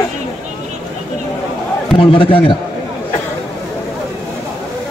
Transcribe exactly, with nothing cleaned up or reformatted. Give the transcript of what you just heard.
Vadakkangara.